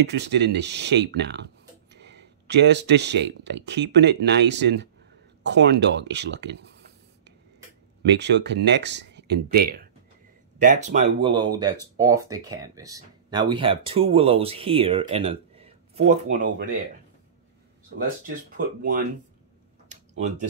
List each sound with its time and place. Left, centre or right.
0.0 s speech: right
8.0 s speech: right
18.2 s speech: right
19.9 s tick-tock: right